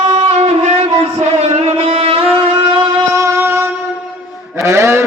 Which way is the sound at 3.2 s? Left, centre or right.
Right.